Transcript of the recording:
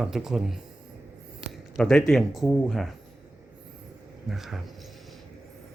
ทุกคน เราได้เตียงคู่ค่ะ นะครับ